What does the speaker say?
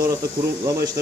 Sonrasında kurulama işlemi.